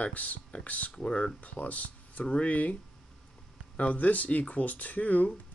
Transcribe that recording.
X, x squared plus 3. Now this equals 2.